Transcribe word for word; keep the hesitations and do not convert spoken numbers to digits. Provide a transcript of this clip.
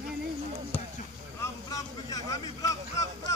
Μπράβο, μπράβο, παιδιά, γραμμή, μπράβο, μπράβο, μπράβο.